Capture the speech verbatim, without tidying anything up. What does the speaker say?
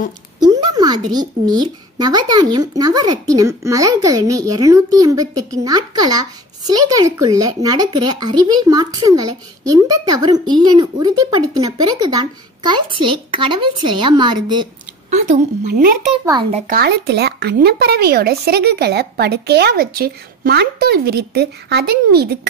இந்த மாதிரி நீர், நவதானியம், நவரத்தினம், மலர்கள்னு இருநூத்தி எண்பத்தெட்டு நாட்களா சிலைகளுக்குள்ள நடக்கிற அறிவியல் மாற்றங்களை எந்த தவறும் இல்லைன்னு உறுதிப்படுத்தின பிறகுதான் கல் சிலை கடவுள் சிலையா மாறுது. அதுவும் மன்னர்கள் வாழ்ந்த காலத்துல அன்னப்பறவையோட சிறகுகளை படுக்கையா வச்சு மான்தோல் விரித்து அதன் மீது